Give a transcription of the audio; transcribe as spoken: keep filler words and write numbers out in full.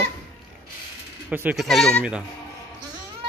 벌써 이렇게 달려옵니다.